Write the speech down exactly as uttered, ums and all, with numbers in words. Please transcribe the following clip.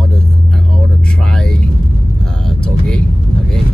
Want to I want to try uh, toge. Okay.